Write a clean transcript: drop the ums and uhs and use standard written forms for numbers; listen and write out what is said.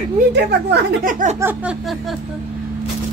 मीठे पकवान है।